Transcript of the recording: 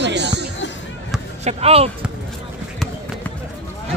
Shout out!